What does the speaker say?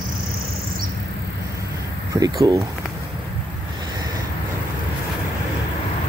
Pretty cool.